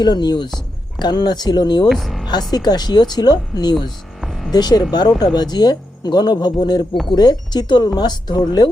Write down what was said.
News, কান্না ছিল news, হাসি কাশিও ছিল নিউজ। দেশের 12টা বাজিয়ে গণভবনের পুকুরে চিতল মাছ ধরলেও।